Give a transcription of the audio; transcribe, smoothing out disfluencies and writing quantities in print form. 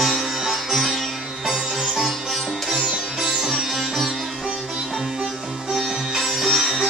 (no speech)